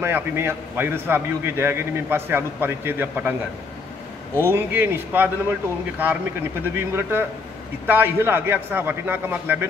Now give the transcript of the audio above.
අපි මේ වෛරස් අභියෝගය ජය ගැනීමෙන් පස්සේ අලුත් පරිච්ඡේදයක් පටන් ගන්නේ. ඔවුන්ගේ නිෂ්පාදන වලට, ඔවුන්ගේ කාර්මික නිපදවීම් වලට ඉතා ඉහළ අගයක් සහ වටිනාකමක් ලැබෙන.